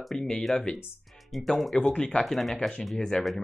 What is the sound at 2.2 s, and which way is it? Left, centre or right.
Speech, centre.